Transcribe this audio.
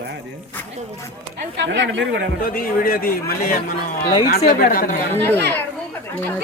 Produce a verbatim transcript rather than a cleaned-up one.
Photo తీ, video తీ, మళ్ళీ మనం లైట్స్ పెడుతున్నా. నేను.